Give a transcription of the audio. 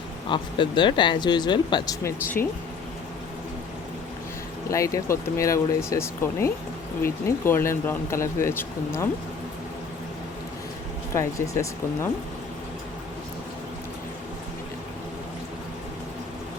After that as usual పచ్చిమిర్చి, లైట్గా కొత్తిమీర కూడా వేసేసుకొని వీటిని golden brown colour తెచ్చుకుందాం, ఫ్రై చేసేసుకుందాం.